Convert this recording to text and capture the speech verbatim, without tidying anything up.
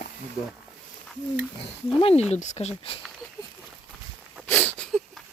Ну да. Нормальні люди, скажи.